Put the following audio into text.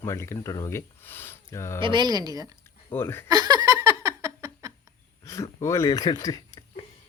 ಮಾಡಲಿಕ್ಕೆ ಉಂಟು ನಮಗೆ. 7 ಗಂಟೆಗೆ. ಓಲ್ ಓಲ್ 7 ಗಂಟೆ.